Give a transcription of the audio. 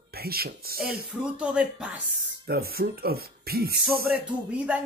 Patience. El fruto de paz. The fruit of peace. Sobre tu vida en